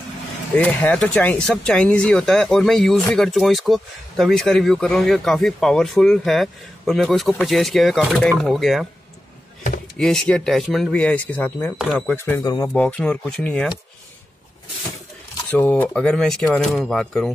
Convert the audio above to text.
ये है तो सब चाइनीज़ ही होता है और मैं यूज़ भी कर चुका हूँ इसको, तभी इसका रिव्यू कर रहा हूँ। ये काफ़ी पावरफुल है और मेरे को इसको परचेज़ किया हुआ काफ़ी टाइम हो गया है। ये इसकी अटैचमेंट भी है इसके साथ में, मैं आपको एक्सप्लेन करूँगा। बॉक्स में और कुछ नहीं है। अगर मैं इसके बारे में बात करूँ।